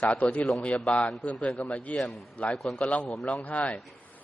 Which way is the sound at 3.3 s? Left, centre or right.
Left.